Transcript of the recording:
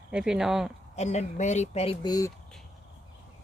ให้พี่น้อง And then very very big.